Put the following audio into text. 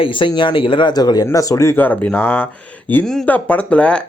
இசைஞானி இளையராஜா அவர்கள் என்ன சொல்லியிருக்கார் அப்படின்னா, இந்த படத்தில்